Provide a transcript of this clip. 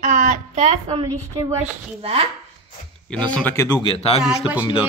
A te są liście właściwe. I one są takie długie, tak? Już te pomidorki.